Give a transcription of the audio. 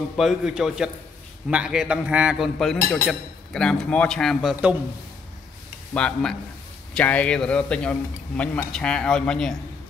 ពៅគឺចូលចិត្តម៉ាក់គេដឹងថាកូនពៅនឹងចូលចិត្តក្តាមថ្មឆាអំពិលទុំបាទម៉ាក់ចែគេទៅរកទិញឲ្យមិញម៉ាក់ឆាឲ្យមិញ។